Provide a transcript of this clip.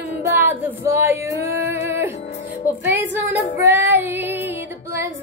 By the fire, we'll face unafraid the flames.